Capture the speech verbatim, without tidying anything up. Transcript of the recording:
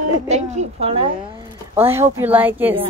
Thank you, Paula. Well, I hope you like it.